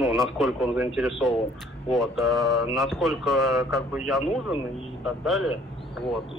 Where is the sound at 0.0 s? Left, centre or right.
Centre.